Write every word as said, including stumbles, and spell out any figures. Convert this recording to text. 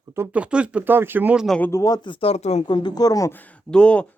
Тобто хтось питав, чи можна годувати стартовим комбікормом до.